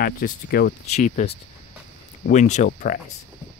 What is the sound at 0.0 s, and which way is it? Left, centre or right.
Speech, left.